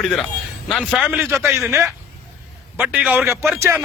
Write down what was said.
ಮಾಡಿದ್ದೀರಾ. ನಾನು ಫ್ಯಾಮಿಲಿ ಜೊತೆ ಇದ್ದೀನಿ, ಬಟ್ ಈಗ ಅವ್ರಿಗೆ ಪರಿಚಯ.